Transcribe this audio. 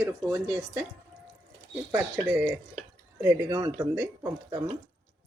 మీరు ఫోన్ చేస్తే ఈ పచ్చడి రెడీగా ఉంటుంది, పంపుతాము.